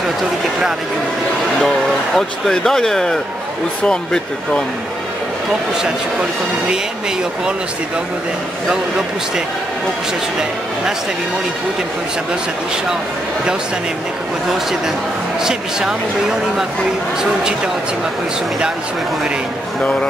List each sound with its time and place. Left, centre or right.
2.1 s speech: centre
15.4 s a man's voice: centre
19.8 s speech: centre